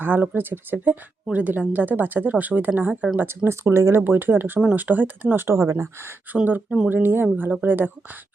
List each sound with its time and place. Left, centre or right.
0.0 s speech: right
3.2 s speech: right
5.5 s speech: right
6.3 s speech: right